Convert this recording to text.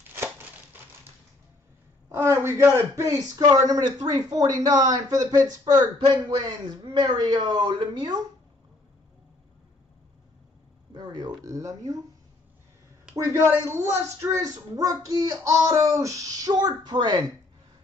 All right, we've got a base card number to 349 for the Pittsburgh Penguins, Mario Lemieux. Mario Lemieux. We've got a lustrous rookie auto short print.